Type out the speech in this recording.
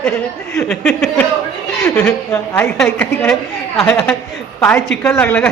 ऐक ऐक काय काय पाय चिखल लागला का?